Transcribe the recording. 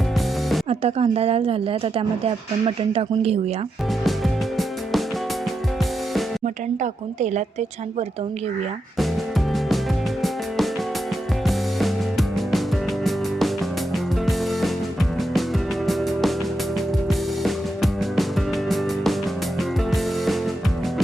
आता कांदा लाल झाला आहे, आता त्यामध्ये आपण मटण टाकून घेऊया. मटण टाकून तेलात ते छान परतवून घेऊया.